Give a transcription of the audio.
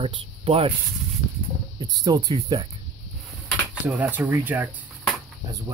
But it's still too thick. So that's a reject as well.